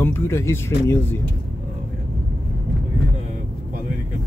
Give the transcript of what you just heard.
Computer History Museum. ඔව්, yeah. ඔය තියෙන පළවෙනි.